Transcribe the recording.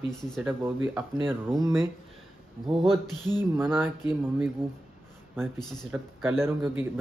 PC setup, वो भी अपने रूम में। बहुत ही मना के मम्मी को मैं पीसी सेटअप कर ले रहा हूँ, क्योंकि।